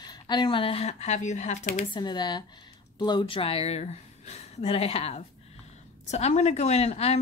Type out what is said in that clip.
I didn't want to have you have to listen to the blow dryer that I have. So I'm going to go in and I'm